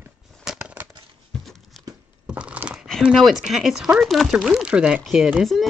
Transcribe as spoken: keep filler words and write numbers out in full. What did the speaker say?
I don't know. It's kind. It's hard not to root for that kid, isn't it?